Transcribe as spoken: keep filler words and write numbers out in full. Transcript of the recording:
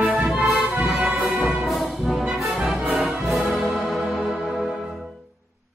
(no speech)